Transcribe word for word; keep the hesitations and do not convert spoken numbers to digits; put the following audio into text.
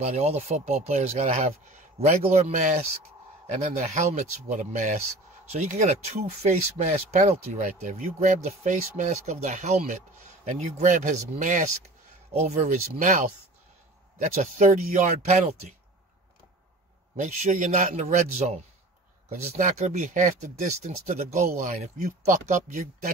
All the football players gotta have regular mask and then their helmets with a mask. So you can get a two face mask penalty right there. If you grab the face mask of the helmet and you grab his mask over his mouth, that's a thirty-yard penalty. Make sure you're not in the red zone, 'cause it's not gonna be half the distance to the goal line. If you fuck up, you that.